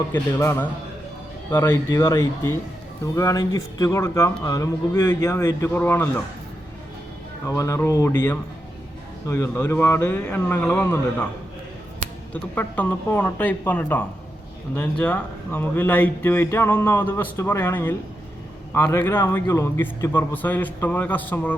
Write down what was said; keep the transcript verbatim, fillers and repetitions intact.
ലോക്കറ്റുകളാണ്. Variety variety നമുക്ക് വേണമെങ്കിൽ gift കൊടുക്കാം, അതുപോലെ നമുക്ക് ഉപയോഗിക്കാം. വെയിറ്റ് കുറവാണല്ലോ. അതുപോലെ റോഡിയം നോക്കിയുണ്ടോ, ഒരുപാട് എണ്ണങ്ങൾ വന്നിട്ടുണ്ട് കേട്ടോ. ഇതൊക്കെ പെട്ടെന്ന് പോണ ടൈപ്പാണ് കേട്ടോ. എന്താണെന്ന് വെച്ചാൽ നമുക്ക് ലൈറ്റ് വെയിറ്റ് ആണ് ഒന്നാമത് ഫസ്റ്റ് പറയുകയാണെങ്കിൽ. അര ഗ്രാമൊക്കെ ഉള്ളൂ. ഗിഫ്റ്റ് പർപ്പസ് ആയാലും ഇഷ്ടംപോലെ കസ്റ്റമർ.